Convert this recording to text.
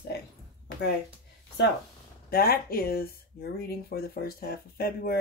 Say. Okay, so that is your reading for the first half of February.